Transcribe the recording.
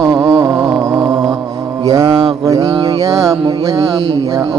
يا غني يا مغني يا.